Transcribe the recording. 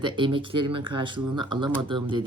Emeklerimin karşılığını alamadığım.